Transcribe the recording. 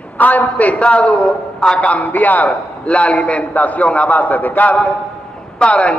Ha empezado a cambiar la alimentación a base de carne para